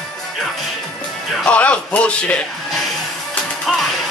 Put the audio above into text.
Oh, that was bullshit.